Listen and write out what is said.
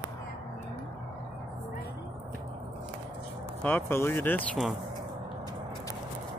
Papa, look at this one.